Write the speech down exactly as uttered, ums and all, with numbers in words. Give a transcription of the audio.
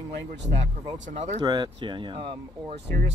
Language that provokes another. Threats, yeah, yeah. Um, or serious.